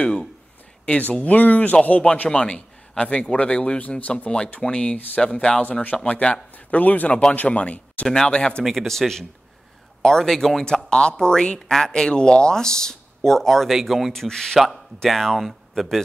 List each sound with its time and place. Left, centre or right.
0.8 s speech: left
5.6 s speech: left
7.1 s speech: left
7.3 s speech: left
8.3 s speech: left
8.6 s speech: centre
10.9 s speech: left; by 13.7 s centre
13.7 s speech: centre
14.1 s speech: centre